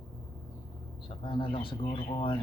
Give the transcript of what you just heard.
Saka na lang siguro kuha.